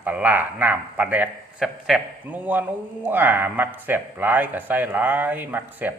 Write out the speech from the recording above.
ปลาร้าน้ำปลาแดกแซ่บๆ นัวๆ มักแซ่บหลายก็ใส่หลาย มักแซ่บ